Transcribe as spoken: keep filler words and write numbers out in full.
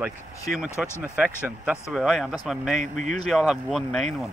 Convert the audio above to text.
Like human touch and affection. That's the way I am. That's my main. We usually all have one main one.